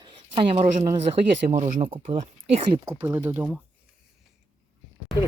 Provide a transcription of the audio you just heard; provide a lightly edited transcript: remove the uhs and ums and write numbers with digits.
Саня мороженого не захотів, я собі мороженого купила. І хліб купили додому.